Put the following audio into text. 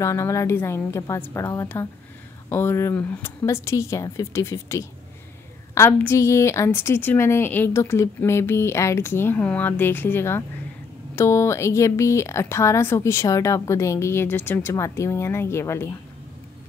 पुराना वाला डिज़ाइन के पास पड़ा हुआ था और बस ठीक है 50-50। अब जी ये अनस्टिच मैंने एक दो क्लिप में भी ऐड किए हों, आप देख लीजिएगा। तो ये भी 1800 की शर्ट आपको देंगे, ये जो चमचमाती हुई है ना ये वाली।